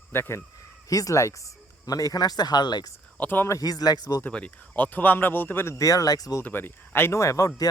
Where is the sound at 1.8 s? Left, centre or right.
Left.